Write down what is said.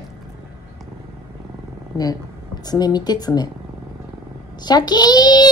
ね、爪見て爪。シャキー。